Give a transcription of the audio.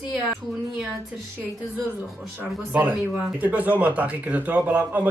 تونیە ترشیە، ئیتر زۆر زۆر خۆشە بۆ سەر میوە. ئیتر بەس ئەومان تاقی کردێتەوە، بەڵام ئەمە.